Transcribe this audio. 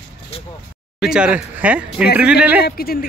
बेचारे हैं, इंटरव्यू ले ले। आपकी जिंदगी।